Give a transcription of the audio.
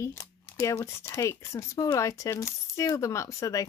Be able to take some small items, seal them up so they